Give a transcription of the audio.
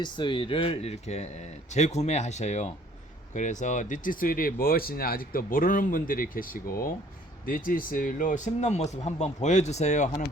Soil을 이렇게 재구매하셔요. 그래서 rich soil이 무엇이냐 아직도 모르는 분들이 계시고, rich soil로 심는 모습 한번 보여주세요 하는.